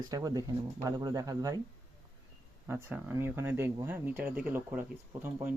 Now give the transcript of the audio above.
একবার দেখে নেবো, ভালো করে দেখাস ভাই। আচ্ছা, আমি ওখানে দেখবো, হ্যাঁ, মিটারের দিকে লক্ষ্য রাখিস। প্রথম পয়েন্ট।